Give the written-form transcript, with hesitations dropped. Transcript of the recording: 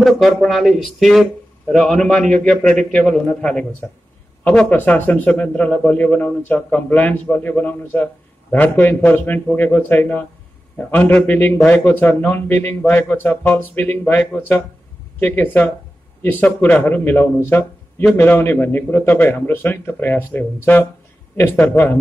कर प्रणाली स्थिर र अनुमानयोग्य, प्रेडिक्टेबल हुन थालेको छ। अब प्रशासन संयन्त्रलाई बलियो बनाउनु छ, कम्प्लायन्स बलियो बनाउनु छ, भ्याटको इन्फोर्समेन्ट पुगेको छैन, अन्डर बिलिङ भएको छ, नन बिलिङ भएको छ, फल्स बिलिङ भएको छ, के के छ, यी सब कुराहरू मिलाउनु छ। यो मिलाउने भन्ने कुरो तपाईँ हाम्रो संयुक्त प्रयासले हुन्छ। यसतर्फ।